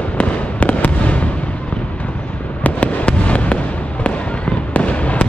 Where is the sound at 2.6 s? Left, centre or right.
Left.